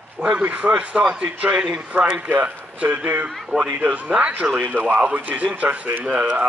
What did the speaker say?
When we first started training Franca to do what he does naturally in the wild, which is interesting,